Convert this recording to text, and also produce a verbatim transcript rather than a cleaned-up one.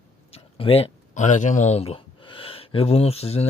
Ve aracım oldu. Ve bunu sizinle